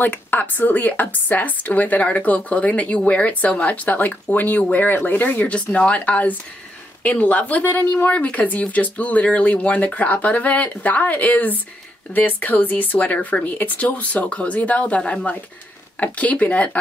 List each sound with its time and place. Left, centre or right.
0.0 s speech: left